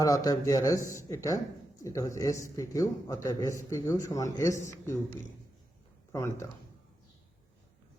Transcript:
অতএব জিআরএস এটা হচ্ছে SPQ, অতএব SPQ সমান SQP প্রমাণিত।